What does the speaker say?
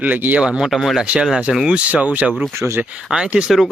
એટલે કે એવા મોટા મોટા શેલના છે ને ઊંચા ઊંચા વૃક્ષો છે. અહીંથી શરૂ.